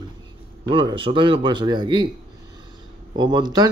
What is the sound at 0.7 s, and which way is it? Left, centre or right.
Speech, centre.